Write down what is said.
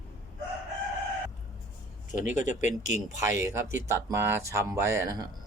ส่วนนี้ก็จะเป็นกิ่งไผ่ครับที่ตัดมาชำไว้นะฮะ